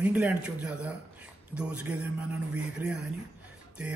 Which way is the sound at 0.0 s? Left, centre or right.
Centre.